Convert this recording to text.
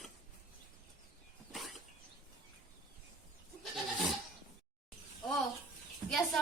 ओ gas.